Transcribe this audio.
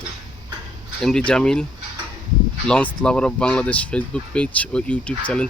MD Jamil, launch lover of Bangladesh Facebook page O YouTube channel.